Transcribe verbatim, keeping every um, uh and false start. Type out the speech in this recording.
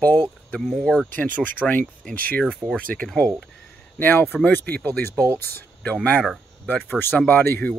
Bolt, the more tensile strength and shear force it can hold. Now, for most people, these bolts don't matter, but for somebody who